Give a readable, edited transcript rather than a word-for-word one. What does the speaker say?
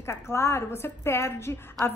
Fica claro, você perde a